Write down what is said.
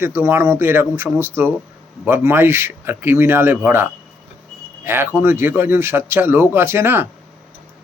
তোমার মতো এরকম সমস্ত বদমাইশ আর ক্রিমিনালে ভরা। এখনও যে কজন সাচ্চা লোক আছে না।